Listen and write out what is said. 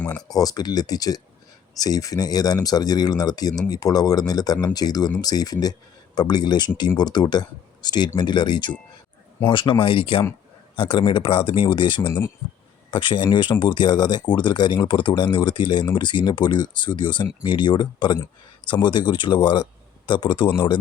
ഹോസ്പിറ്റലിൽ എത്തിച്ച് സെയ്ഫിന് ഏതാനും സർജറികൾ നടത്തിയെന്നും ഇപ്പോൾ അപകടനില തരണം ചെയ്തുവെന്നും സെയ്ഫിന്റെ public relation team പുറത്തുവിട്ട സ്റ്റേറ്റ്മെൻറ്റിൽ അറിയിച്ചു. മോഷണമായിരിക്കാം അക്രമിയുടെ പ്രാഥമിക ഉദ്ദേശമെന്നും പക്ഷേ അന്വേഷണം പൂർത്തിയാകാതെ കൂടുതൽ കാര്യങ്ങൾ പുറത്തുവിടാൻ നിവൃത്തിയില്ല എന്നും ഒരു സീനിയർ പോലീസ് ഉദ്യോഗസ്ഥൻ മീഡിയയോട് പറഞ്ഞു. സംഭവത്തെക്കുറിച്ചുള്ള വാർത്ത പുറത്തു വന്നതോടെ.